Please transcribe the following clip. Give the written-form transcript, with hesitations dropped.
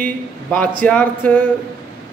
वाच्यार्थ।